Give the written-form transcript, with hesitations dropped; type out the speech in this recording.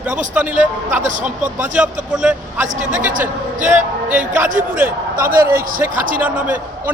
ব্যবস্থা নিলে, তাদের সম্পদ বাজেয়াপ্ত করলে, আজকে দেখেছেন যে এই গাজীপুরে তাদের এই শেখ হাসিনার নামে।